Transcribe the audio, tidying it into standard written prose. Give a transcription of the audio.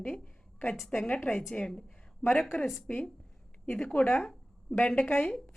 ఖచ్చితంగా ట్రై చేయండి. మరొక రెసిపీ, ఇది కూడా బెండకాయ.